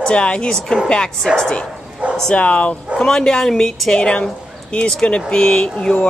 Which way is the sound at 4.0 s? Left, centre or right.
Centre.